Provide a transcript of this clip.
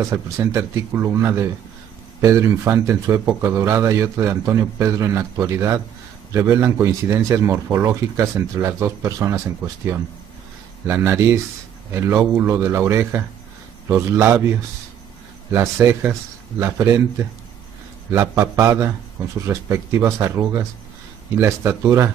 Al presente artículo, una de Pedro Infante en su época dorada y otra de Antonio Pedro en la actualidad, revelan coincidencias morfológicas entre las dos personas en cuestión. La nariz, el lóbulo de la oreja, los labios, las cejas, la frente, la papada con sus respectivas arrugas y la estatura.